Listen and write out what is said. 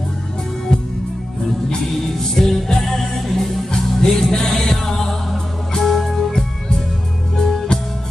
Het liefste ben ik dicht bij jou.